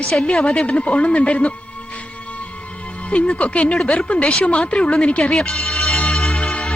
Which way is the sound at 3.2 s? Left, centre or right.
Left.